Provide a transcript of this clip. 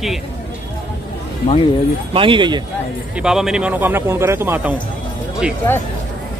ठीक है, मांगी गई है जी। मांगी गई है कि बाबा मेरी मनोकामना पूर्ण करे तो मैं आता हूँ। ठीक।